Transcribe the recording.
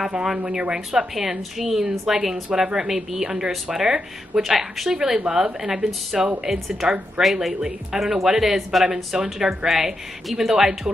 Have on when you're wearing sweatpants, jeans, leggings, whatever it may be under a sweater, which I actually really love. And I've been so into dark gray lately. I don't know what it is, but I've been so into dark gray, even though I